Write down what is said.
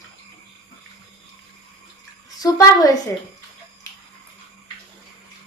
Super হয়েছে।